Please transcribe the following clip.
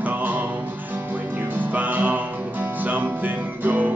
Calm when you found something.